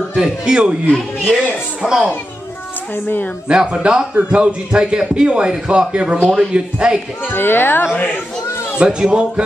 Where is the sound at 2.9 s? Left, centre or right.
Left.